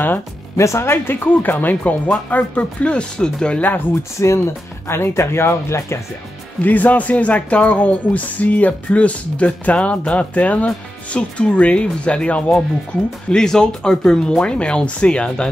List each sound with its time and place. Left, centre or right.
0.6 s speech: left; by 3.6 s centre
4.2 s speech: left
6.6 s speech: left